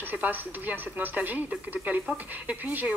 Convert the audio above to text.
Je ne sais pas d'où vient cette nostalgie, de quelle époque. Et puis j'ai